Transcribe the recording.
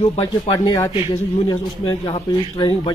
जो बच्चे पढ़ने आते हैं जैसे यूनिवर्सिटी, उसमें जहाँ पे ट्रेनिंग।